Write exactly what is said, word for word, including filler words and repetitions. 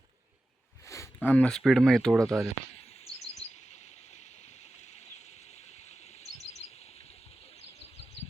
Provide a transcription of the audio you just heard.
अण्णा स्पीडमध्ये तोडत आले.